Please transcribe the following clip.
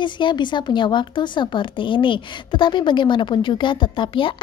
Ya bisa punya waktu seperti ini. Tetapi bagaimanapun juga tetap ya.